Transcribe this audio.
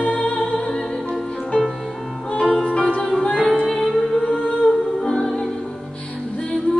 Over the rainbow, then.